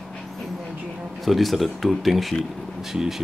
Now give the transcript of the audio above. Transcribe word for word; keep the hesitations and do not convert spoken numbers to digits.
In the adrenal So these are the two things she she she.